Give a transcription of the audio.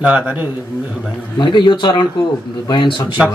लगातारै भनेको यो चरणको बयान सकियो।